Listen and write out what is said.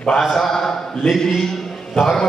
भाषा, लिपि, धर्म।